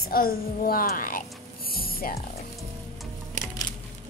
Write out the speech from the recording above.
A lot, so.